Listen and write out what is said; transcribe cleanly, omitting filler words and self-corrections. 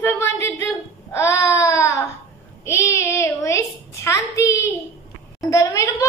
I wanted to wish Shanti.